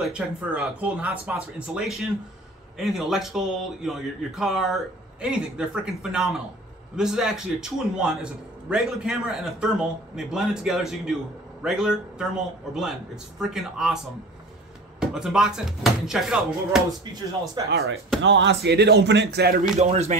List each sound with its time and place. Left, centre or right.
0.0 s a man's voice: centre
15.0 s a man's voice: centre
17.6 s speech: centre
18.2 s speech: right
19.8 s speech: right